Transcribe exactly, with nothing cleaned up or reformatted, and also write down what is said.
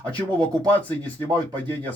А чому в оккупации не снимают падение?